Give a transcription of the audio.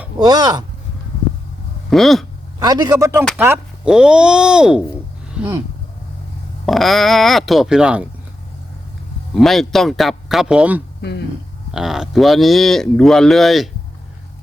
เออ ฮะ อันนี้ก็บ่ต้องกลับ โอ้ ป้าดโทษพี่น้อง ไม่ต้องกลับครับผม ตัวนี้ด่วนเลย